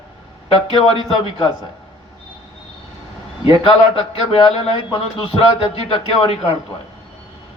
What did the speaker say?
टक्केवारीचा विकास आहे. एकाला टक्के मिळाले नाहीत म्हणून दुसरा त्याची टक्केवारी काढतोय.